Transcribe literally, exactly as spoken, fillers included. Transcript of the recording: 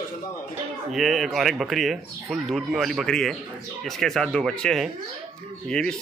ये एक और एक बकरी है, फुल दूध में वाली बकरी है, इसके साथ दो बच्चे हैं। ये भी।